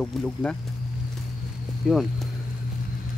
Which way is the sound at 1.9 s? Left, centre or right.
Centre.